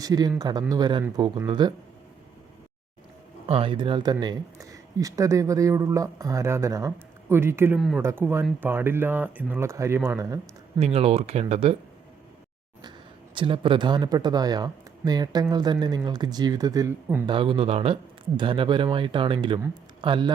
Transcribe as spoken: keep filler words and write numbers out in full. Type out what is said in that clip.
ഐശ്വര്യം കടന്നു വരാൻ പോകുന്നത്. ആയതിനാൽ തന്നെ ഇഷ്ടദേവതയോടുള്ള ആരാധന ഒരിക്കലും മുടക്കുവാൻ പാടില്ല എന്നുള്ള കാര്യമാണ് നിങ്ങൾ ഓർക്കേണ്ടത്. ചില പ്രധാനപ്പെട്ടതായ നേട്ടങ്ങൾ തന്നെ നിങ്ങൾക്ക് ജീവിതത്തിൽ ഉണ്ടാകുന്നതാണ്. ധനപരമായിട്ടാണെങ്കിലും അല്ല.